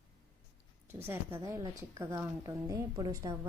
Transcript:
చూసారు కదా, ఇలా చిక్కగా ఉంటుంది. ఇప్పుడు స్టవ్